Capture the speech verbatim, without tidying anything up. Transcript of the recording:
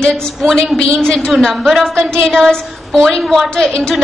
Spooning beans into number of containers, pouring water into